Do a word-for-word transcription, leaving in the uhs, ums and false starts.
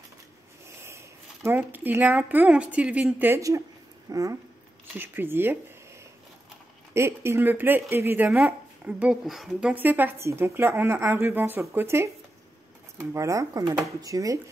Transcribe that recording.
Donc, il est un peu en style vintage, hein, si je puis dire. Et il me plaît évidemment beaucoup. Donc, c'est parti. Donc là, on a un ruban sur le côté. Voilà, comme à l'accoutumée.